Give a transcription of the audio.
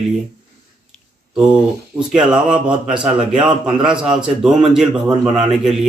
लिए, तो उसके अलावा बहुत पैसा लग गया। और 15 साल से 2 मंजिल भवन बनाने के लिए।